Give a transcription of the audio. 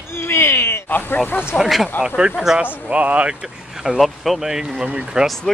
Awkward crosswalk. Awkward crosswalk. I love filming when we cross the